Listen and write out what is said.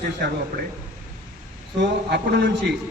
చేశారు అప్పుడే. సో అప్పుడు నుంచి.